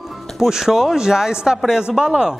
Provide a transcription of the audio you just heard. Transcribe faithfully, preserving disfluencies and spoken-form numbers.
Puxou, já está preso o balão.